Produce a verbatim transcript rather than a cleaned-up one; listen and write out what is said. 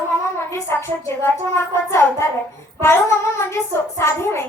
मामा म्हणजे साक्षात जगाच्या मालकाचा अवतार आहे. बाळूमामा म्हणजे सो- साधे नाही.